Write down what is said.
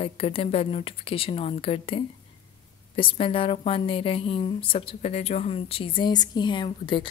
Like कर दें, bell notification on कर दें। बिस्मिल्लाहिर्रहमानिर्रहीम। सबसे पहले जो हम चीज़ें इसकी हैं वो देख।